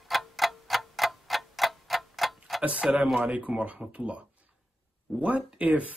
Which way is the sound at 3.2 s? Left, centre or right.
Right.